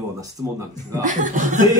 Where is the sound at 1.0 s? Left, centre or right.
Right.